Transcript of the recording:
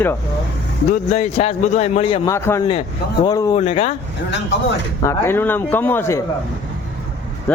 મિત્રો, દૂધ, દહીં, છાશ બધું અહીં મળીએ, માખણ ને ઘોળવું ને કા. એનું નામ કમો છે. હા, એનું નામ કમો છે.